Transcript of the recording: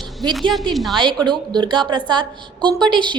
విద్యార్థి నాయకుడు దుర్గాప్రసాద్, కుంపటి.